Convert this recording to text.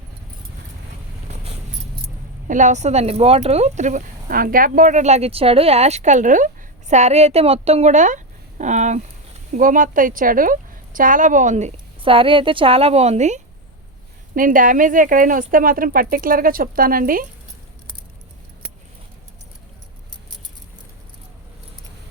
ఇలా వస్తుందండి border, gap border లాగా ఇచ్చాడు. యాష్ కలర్ శారీ అయితే మొత్తం కూడా గోమాత ఇచ్చాడు. చాలా బాగుంది శారీ అయితే, చాలా బాగుంది. నేను డ్యామేజ్ ఎక్కడైనా వస్తే మాత్రం పర్టికులర్గా చెప్తానండి.